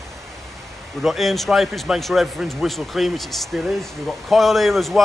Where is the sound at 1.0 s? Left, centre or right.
Centre.